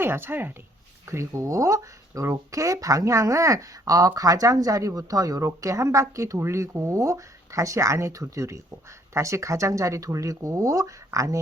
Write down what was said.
차라리. 그리고 요렇게 방향을 가장자리부터 요렇게 한 바퀴 돌리고 다시 안에 두드리고 다시 가장자리 돌리고 안에.